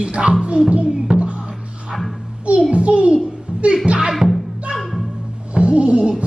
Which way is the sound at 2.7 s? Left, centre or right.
Right.